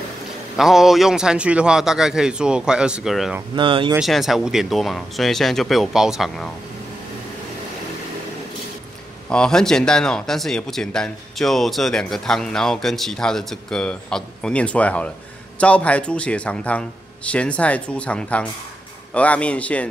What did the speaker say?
然后用餐区的话，大概可以坐快20个人哦。那因为现在才5点多嘛，所以现在就被我包场了哦。哦，很简单哦，但是也不简单，就这两个汤，然后跟其他的这个，好，我念出来好了：招牌猪血肠汤、咸菜猪肠汤、蚵仔面线。